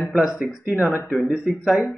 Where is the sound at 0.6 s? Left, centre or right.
Right.